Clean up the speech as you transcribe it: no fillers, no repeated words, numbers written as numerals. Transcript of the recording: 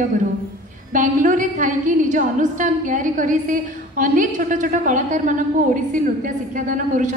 ଗୁରୁ। ବାଙ୍ଗାଲୋରରେ ଥାଇକି ନିଜ ଅନୁଷ୍ଠାନ ତିଆରି କରି ସେ ଅନେକ ଛୋଟ ଛୋଟ କଳାକାରମାନଙ୍କୁ ଓଡ଼ିଶୀ ନୃତ୍ୟ ଶିକ୍ଷାଦାନ କରୁଛନ୍ତି।